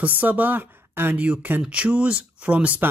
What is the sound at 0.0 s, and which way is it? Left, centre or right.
Speech, right.